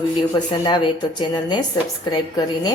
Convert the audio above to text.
Video પસંદ આવે તો ચેનલને સબસ્ક્રાઈબ કરીને.